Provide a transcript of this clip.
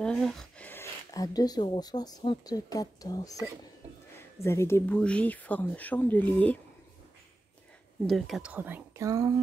À 2,74 €. Vous avez des bougies forme chandelier 2,95.